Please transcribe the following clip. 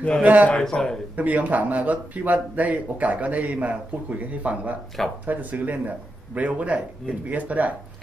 นะฮะ ใช่ใช่ ถ้ามีคำถามมาก็พี่ว่าได้โอกาสก็ได้มาพูดคุยกันให้ฟังว่า ครับ ถ้าจะซื้อเล่นเนี่ยเบรลก็ได้ HPS ก็ได้